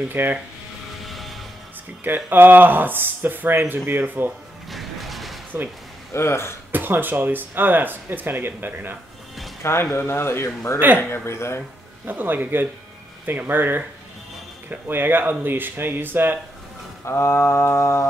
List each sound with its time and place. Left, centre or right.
0.1 s speech: right
1.0 s music: centre
2.0 s speech: right
4.6 s music: centre
6.1 s mantra: left
6.7 s speech: right
9.6 s speech: left
9.9 s mantra: left
12.1 s speech: right
17.0 s mantra: left